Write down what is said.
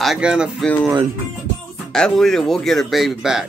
I got a feeling Adelita will get her baby back.